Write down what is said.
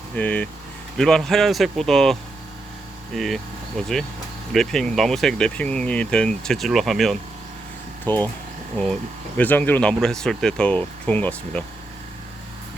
예, 일반 하얀색보다 이 뭐지, wrapping, 나무색 wrapping이 된 재질로 하면 더 외장재로 나무로 했을 때 더 좋은 것 같습니다.